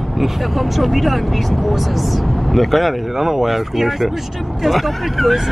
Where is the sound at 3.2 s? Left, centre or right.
Centre.